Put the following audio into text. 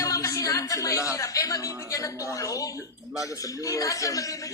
Naman kasi lahat ng sila lahat. mahihirap, eh mabibigyan ng tulong. Sa vloggers, sa viewers, yun.